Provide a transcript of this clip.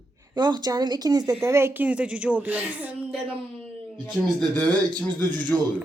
Yok canım, ikiniz de deve, ikiniz de cüce oluyorsunuz. İkimiz de deve, ikimiz de cüce oluyor.